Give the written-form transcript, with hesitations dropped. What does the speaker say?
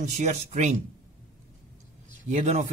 Shear strain, ये दोनों।